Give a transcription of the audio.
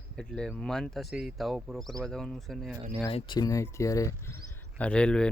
એટલે માનતા છે એ તાવો પૂરો કરવા જવાનું છે ને. અને અહીંથી ને અત્યારે રેલવે.